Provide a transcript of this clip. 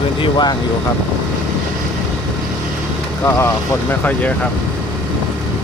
พื้นที่ว่างอยู่ครับ ก็คนไม่ค่อยเยอะครับ